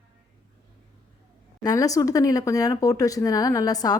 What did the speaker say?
நல்லா சுடு தண்ணியில் கொஞ்ச நேரம் போட்டு வச்சிருந்தனால நல்லா சாஃப்ட்.